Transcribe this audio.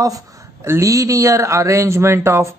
Of linear arrangement of